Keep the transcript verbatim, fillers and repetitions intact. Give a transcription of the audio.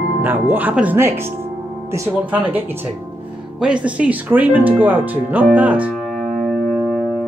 Now, what happens next? This is what I'm trying to get you to. Where's the C screaming to go out to? Not that.